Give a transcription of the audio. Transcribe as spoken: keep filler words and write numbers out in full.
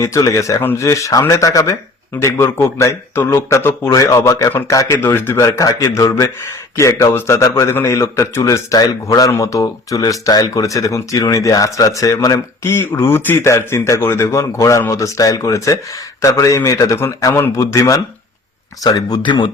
চলে গেছে। এখন যে সামনে তাকাবে দেখবো ওর কোক নাই। তো লোকটা তো পুরোই অবাক, এখন কাকে দোষ দিবে আর কাকে ধরবে, কি একটা অবস্থা। তারপরে দেখুন এই লোকটার চুলের স্টাইল, ঘোড়ার মতো চুলের স্টাইল করেছে, দেখুন চিরুনি দিয়ে আঁচড়াচ্ছে, মানে কি রুচি তার, চিন্তা করে দেখুন ঘোড়ার মতো স্টাইল করেছে। তারপরে এই মেয়েটা দেখুন এমন বুদ্ধিমান, সরি বুদ্ধিমতী।